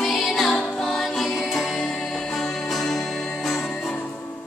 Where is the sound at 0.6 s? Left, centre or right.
Centre.